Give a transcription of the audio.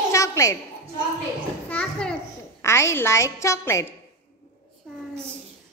Chocolate. I like chocolate.